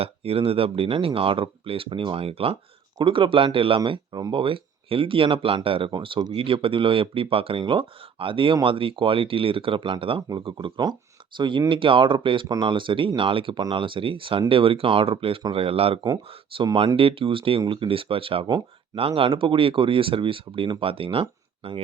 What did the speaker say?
இருந்தது அப்படின்னா நீங்கள் ஆர்டர் ப்ளேஸ் பண்ணி வாங்கிக்கலாம். கொடுக்குற பிளான்ட் எல்லாமே ரொம்பவே ஹெல்த்தியான பிளான்ட்டாக இருக்கும். ஸோ வீடியோ பதிவில் எப்படி பார்க்குறீங்களோ அதே மாதிரி குவாலிட்டியில் இருக்கிற பிளான்ட்டை தான் உங்களுக்கு கொடுக்குறோம். ஸோ இன்றைக்கி ஆர்டர் ப்ளேஸ் பண்ணாலும் சரி, நாளைக்கு பண்ணாலும் சரி, சண்டே வரைக்கும் ஆர்டர் ப்ளேஸ் பண்ணுற எல்லாருக்கும் so Monday Tuesday உங்களுக்கு டிஸ்பேட்ச் ஆகும். நாங்கள் அனுப்பக்கூடிய கொரியர் சர்வீஸ் அப்படின்னு பார்த்தீங்கன்னா நாங்கள்